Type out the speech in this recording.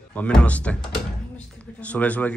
Mummy नमस्ते। सुबह सुबह।